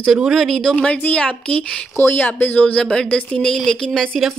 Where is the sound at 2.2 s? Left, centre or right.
Left.